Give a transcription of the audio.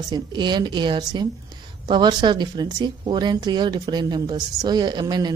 Same. A and A are same. Powers are different. See, 4 and 3 are different numbers. So here m and n.